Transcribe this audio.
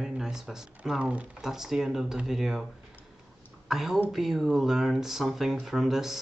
Nice vessel. Now that's the end of the video. I hope you learned something from this.